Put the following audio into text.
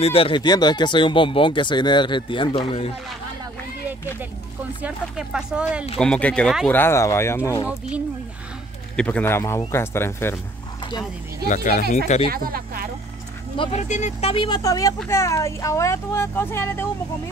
Ni derritiendo, es que soy un bombón que se viene derritiendo. Me dijo. A la Wendy de que del concierto que pasó del Como que quedó curada, vaya, no. No vino ya. ¿Y por qué no la vamos a buscar? Estar enferma. La cara es un carito. No, pero está viva todavía porque ahora tuvo con señales de humo conmigo.